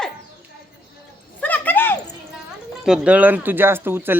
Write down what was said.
तो दळण तू जास्त उचल.